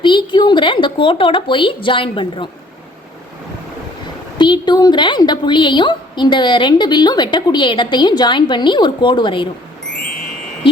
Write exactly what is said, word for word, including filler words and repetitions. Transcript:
பிக்யூங்கிற இந்த கோட்டோட போய் ஜாயின் பண்ணுறோம். பி டூங்கிற இந்த புள்ளியையும் இந்த ரெண்டு வில்லும் வெட்டக்கூடிய இடத்தையும் ஜாயின் பண்ணி ஒரு கோடு வரைகிறோம்.